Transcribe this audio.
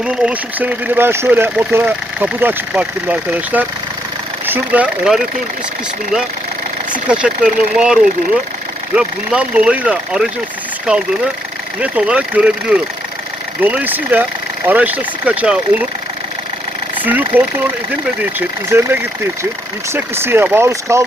Bunun oluşum sebebini ben şöyle motora kapıda açıp baktığımda arkadaşlar, şurada radyatörün üst kısmında su kaçaklarının var olduğunu ve bundan dolayı da aracın susuz kaldığını net olarak görebiliyorum. Dolayısıyla araçta su kaçağı olup suyu kontrol edilmediği için, üzerine gittiği için yüksek ısıya maruz kaldığı